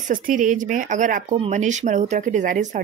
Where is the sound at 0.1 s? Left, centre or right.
Right.